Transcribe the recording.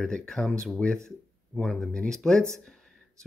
That comes with one of the mini splits. So